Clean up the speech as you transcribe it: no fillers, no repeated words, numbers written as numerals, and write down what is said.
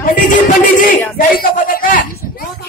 पंडित जी, पंडित जी, यही तो भगत है।